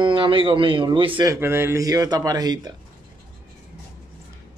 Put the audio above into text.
Un amigo mío, Luis Céspedes, eligió esta parejita.